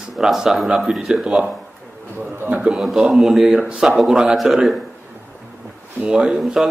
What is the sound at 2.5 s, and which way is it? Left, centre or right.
Speech, centre.